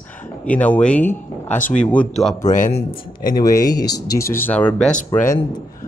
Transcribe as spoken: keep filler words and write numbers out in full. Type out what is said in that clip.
in a way as we would to a friend. Anyway, Jesus is our best friend.